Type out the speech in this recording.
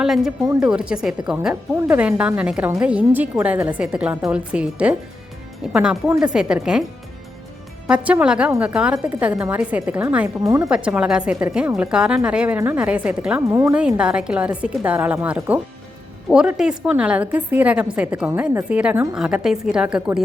4-5 பூண்டு உரித்து சேர்த்துக்கோங்க. பூண்டு வேண்டாம்னு நினைக்கிறவங்க இஞ்சி கூட இதில் சேர்த்துக்கலாம், தோல் சீவிட்டு. இப்போ நான் பூண்டு சேர்த்துருக்கேன். பச்சை மிளகா உங்கள் காரத்துக்கு தகுந்த மாதிரி சேர்த்துக்கலாம். நான் இப்போ 3 பச்சை மிளகா சேர்த்துருக்கேன். உங்களுக்கு காரம் நிறைய வேணும்னா நிறைய சேர்த்துக்கலாம். 3 இந்த 1/2 கிலோ அரிசிக்கு தாராளமாக இருக்கும். 1 டீஸ்பூன் அளவுக்கு சீரகம் சேர்த்துக்கோங்க. இந்த சீரகம் அகத்தை சீராக்கக்கூடிய.